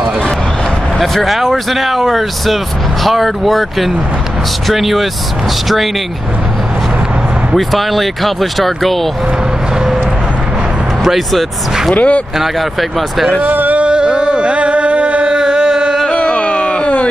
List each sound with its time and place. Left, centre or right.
0.9 s speech: centre
7.5 s speech: centre
11.1 s speech: centre
11.9 s speech: left
13.4 s speech: right
13.7 s a sound: right
16.1 s a sound: left